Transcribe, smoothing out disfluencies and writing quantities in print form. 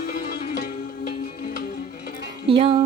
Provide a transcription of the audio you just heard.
Ya.